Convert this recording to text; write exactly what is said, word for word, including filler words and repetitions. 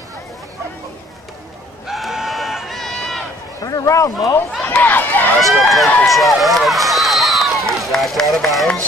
Turn around, Mo. Pass complete to Sean Evans. He's knocked out of bounds.